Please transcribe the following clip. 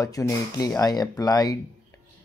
Fortunately, I applied.